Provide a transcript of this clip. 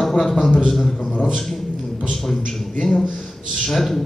Akurat pan prezydent Komorowski po swoim przemówieniu zszedł.